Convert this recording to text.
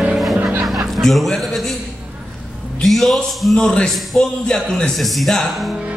Yo lo voy a repetir. Dios no responde a tu necesidad.